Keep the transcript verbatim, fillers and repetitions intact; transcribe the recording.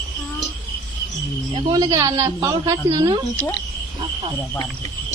এখন লেগে না পাপড় খাচ্ছি না না? ওরা বার।